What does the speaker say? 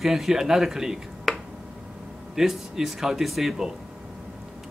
You can hear another click. This is called disable.